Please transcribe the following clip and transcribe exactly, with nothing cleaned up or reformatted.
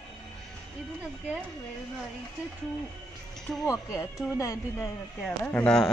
ഇതിനൊക്കെ വരുന്ന rate to to ഒക്കെ to ninety nine ഒക്കെയാണ്. കണ്ടാ.